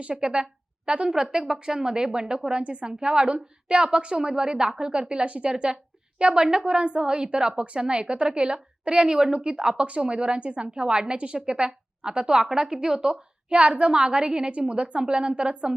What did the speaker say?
शक्यता आहे. त्यातून प्रत्येक पक्षांमध्ये बंडखोरांची संख्या वाढून ते अपक्ष उमेदवारी दाखल करतील अशी चर्चा आहे. या बंडखोरांसह इतर अपक्षांना एकत्र केलं तर या निवडणुकीत अपक्ष उमेदवारांची संख्या वाढण्याची शक्यता आहे. आता तो आकडा किती होतो हे अर्ज माघारी घेण्याची मुदत संपल्यानंतरच.